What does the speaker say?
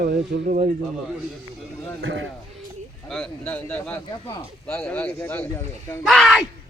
சொல்ற மாதிரி. வாங்க, இந்தாங்க, இந்தாங்க, வாங்க வாங்க வாங்க வாங்க.